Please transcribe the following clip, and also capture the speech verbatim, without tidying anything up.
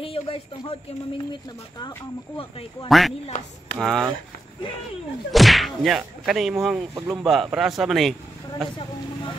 Hiyo guys, tunghod kay mamingwit na baka ang makuha kay kuan nilas. Ah. Nya, kani imuhang paglumba para asa man ni? Para na sa akong mga.